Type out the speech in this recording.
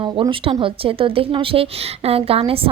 অনুষ্ঠান হচ্ছে। তো দেখলাম সেই গানের।